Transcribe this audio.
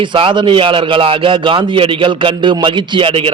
சாதனையாளர்களாக காந்தியடிகள் கண்டு மகிழ்ச்சி அடைகிறார்.